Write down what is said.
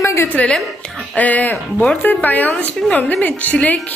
Götürelim. Bu arada ben yanlış bilmiyorum değil mi? Çilek.